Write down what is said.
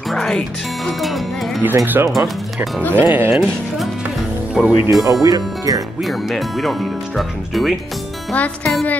Right. You think so, huh? And then, what do we do? Oh, we don't, Garrett, we are men. We don't need instructions, do we? Last time I